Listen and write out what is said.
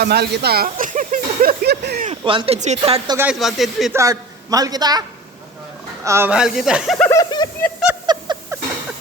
Mahal kita. Wanted sweetheart to, guys. Wanted sweetheart. Mahal kita. Ah, mahal kita.